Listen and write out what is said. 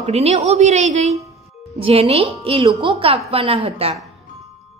પકડીને ઊભી રહી ગઈ, જેને એ લોકો કાપવાના હતા.